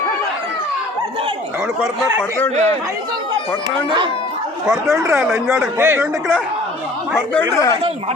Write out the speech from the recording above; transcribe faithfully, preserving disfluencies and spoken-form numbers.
ఎవరు కొడతా కొడతా కొడతాండి కొడతాండి రా లంజాడ కొడతాండి ఇక్కడ కొడతాండి రా.